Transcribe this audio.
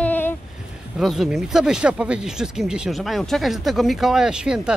Rozumiem. I co byś chciał powiedzieć wszystkim dzieciom, że mają czekać do tego Mikołaja Święta,